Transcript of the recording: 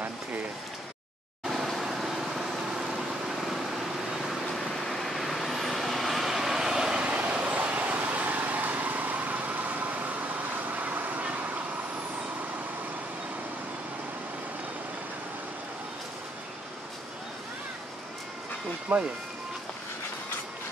បានខេ។ ថ្មីហ៎?